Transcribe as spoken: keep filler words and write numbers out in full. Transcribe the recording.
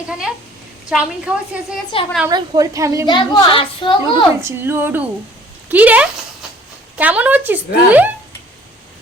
এখানে চাউমিন খাওয়া শেষ হয়ে গেছে, এখন আমরা whole family ludo খেলছি। লুডো কি রে, কেমন হচ্ছিস তুই?